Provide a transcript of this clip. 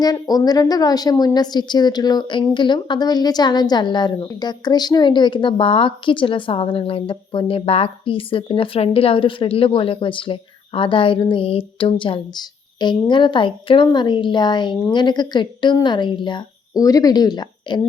ഞാൻ 1-2 പ്രാവശ്യം മുന്നേ സ്റ്റിച്ച് ചെയ്തിട്ടുള്ളൂ എങ്കിലും അത് വലിയ ചാലഞ്ച് അല്ലായിരുന്നു. ഡെക്കറേഷന് വേണ്ടി വെക്കുന്ന ബാക്കി ചില സാധനങ്ങൾ, എന്റെ പൊന്നെ, ബാക്ക് പീസ്, പിന്നെ ഫ്രണ്ടിൽ ആ ഒരു ഫ്രില്ല് പോലെയൊക്കെ വെച്ചില്ലേ, അതായിരുന്നു ഏറ്റവും ചലഞ്ച്. എങ്ങനെ തയ്ക്കണം എന്നറിയില്ല, എങ്ങനെയൊക്കെ കെട്ടും എന്നറിയില്ല, ഒരു പിടിയുമില്ല.